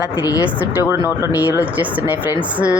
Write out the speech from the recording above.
అలా తిరిగేస్తుంటే కూడా నోట్లో నీళ్ళు వచ్చేస్తున్నాయి ఫ్రెండ్స్.